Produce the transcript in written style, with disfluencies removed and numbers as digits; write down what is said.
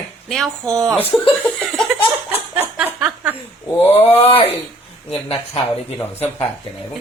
แนวคอก โอ้ย เงินนักข่าวนี่พี่น้องสัมภาษณ์จังได๋